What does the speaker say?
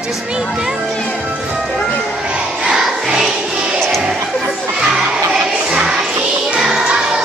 Just me down there.